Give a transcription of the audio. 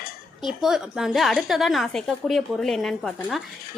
இப்போது வந்து அடுத்ததாக நான் சேர்க்கக்கூடிய பொருள் என்னன்னு பார்த்தோன்னா,